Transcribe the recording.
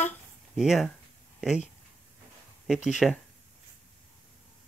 Yeah. Hey. Hey, petit chat.